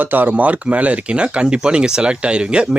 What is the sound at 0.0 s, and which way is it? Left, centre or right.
Speech, right.